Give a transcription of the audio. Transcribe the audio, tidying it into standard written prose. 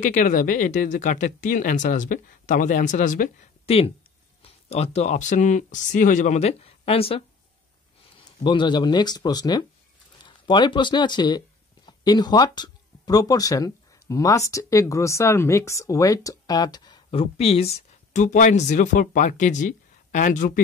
কেটে দেবে, এটা যদি কাটলে 3 অ্যান্সার আসবে, তো আমাদের অ্যান্সার আসবে 3, অর্থাৎ অপশন সি হয়ে যাবে আমাদের অ্যান্সার। বন্ধুরা, যাব নেক্সট প্রশ্নে। পরের প্রশ্নে আছে, in what proportion must a grocer mix wheat at ₹2.04 per kg and